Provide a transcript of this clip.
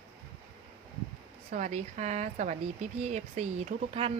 สวัสดีค่ะ สวัสดีพี่พี่ FC ทุกท่าน